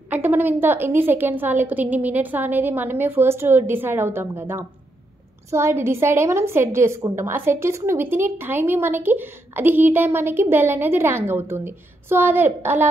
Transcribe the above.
అంటే మనం ఇన్ని సెకండ్సా లేకపోతే ఇన్ని మినిట్సా అనేది మనమే ఫస్ట్ డిసైడ్ అవుతాం కదా. సో అది డిసైడ్ అయ్యి మనం సెట్ చేసుకుంటాం. ఆ సెట్ చేసుకున్న విత్ ఇన్ ఏ టైమే మనకి అది హీట్ టైం మనకి బెల్ అనేది ర్యాంగ్ అవుతుంది. సో అదే అలా.